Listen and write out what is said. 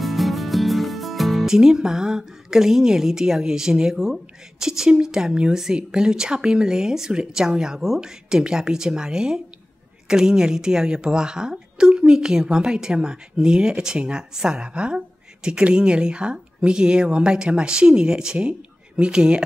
ဒီနေ့မှာ ကလေးငယ်လေးတယောက်ရဲ့ရင်ထဲကို ချစ်ချင်းမြတ်တာမျိုးစိဘယ်လိုချပေးမလဲဆိုတဲ့အကြောင်းအရာကို တင်ပြပေးချင်ပါတယ်။ ကလေးငယ်လေးတယောက်ရဲ့ဘဝဟာ သူ့မိခင်ဝမ်းပိုက်ထဲမှာနေတဲ့အချိန်ကစတာပါ။ ဒီကလေးငယ်လေးဟာ မိခင်ရဲ့ဝမ်းပိုက်ထဲမှာရှိနေတဲ့အချိန် မိခင်ရဲ့